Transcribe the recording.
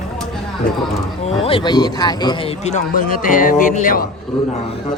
ไปเข้ามา โอ้ยไปถ่ายให้พี่น้องเมืองตั้งแต่วินแล้ว กรุณานะครับ